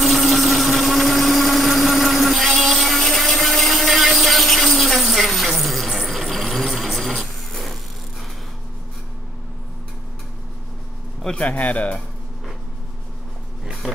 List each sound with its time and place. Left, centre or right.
0.0 s blender: centre
11.2 s speech: centre
13.8 s music: centre